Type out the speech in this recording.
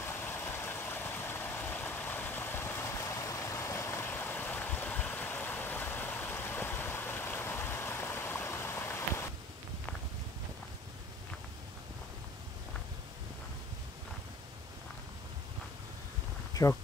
Çok.